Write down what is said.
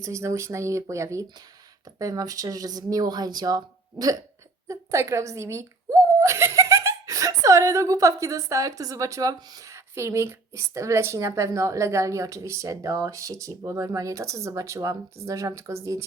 Coś znowu się na niebie pojawi, to powiem Wam szczerze, że z miłą chęcią tak gram z nimi. Uuu. Sorry, no głupawki dostałam, jak to zobaczyłam. Filmik wleci na pewno legalnie oczywiście do sieci, bo normalnie to, co zobaczyłam, to zdążyłam tylko zdjęcie.